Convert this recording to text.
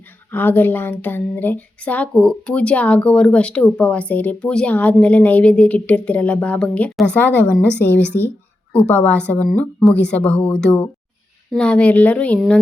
ಆಗಲ್ಲ ಅಂತ ಅಂದರೆ ಸಾಕು, ಪೂಜೆ ಆಗೋವರೆಗೂ ಅಷ್ಟೇ ಉಪವಾಸ ಇರಿ. ಪೂಜೆ ಆದಮೇಲೆ ನೈವೇದ್ಯಕ್ಕೆ ಇಟ್ಟಿರ್ತೀರಲ್ಲ ಬಾಬಂಗೆ, ಪ್ರಸಾದವನ್ನು ಸೇವಿಸಿ ಉಪವಾಸವನ್ನು ಮುಗಿಸಬಹುದು. ನಾವೆಲ್ಲರೂ ಇನ್ನೊಂದು.